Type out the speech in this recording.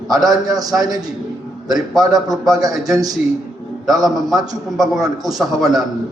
Adanya sinergi daripada pelbagai agensi dalam memacu pembangunan keusahawanan.